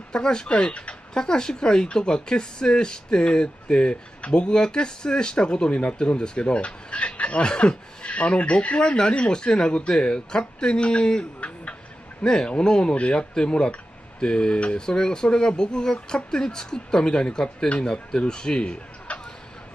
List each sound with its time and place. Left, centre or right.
0.1 s speech: centre
1.1 s speech: centre
19.1 s a sound: left